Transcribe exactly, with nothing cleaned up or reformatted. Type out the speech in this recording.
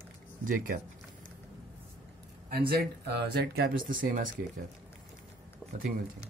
J cap, and Z, uh, Z cap is the same as k cap. Nothing will change.